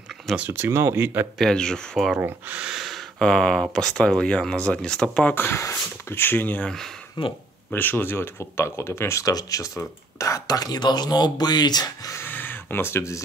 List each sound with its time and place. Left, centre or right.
0.5 s speech: right
1.4 s speech: centre
2.1 s speech: right
2.6 s gasp: centre
3.2 s speech: centre
5.3 s speech: left
6.6 s speech: centre
7.7 s speech: left
9.2 s speech: left
10.1 s speech: left
12.3 s a sound: left